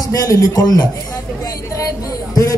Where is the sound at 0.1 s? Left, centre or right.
Left.